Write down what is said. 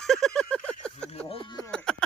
Ne oldu?